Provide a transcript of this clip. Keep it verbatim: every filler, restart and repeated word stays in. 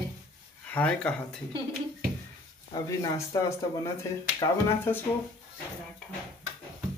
हाय कहा थी। अभी नाश्ता वास्ता बना थे। का बना था वो? पराठा।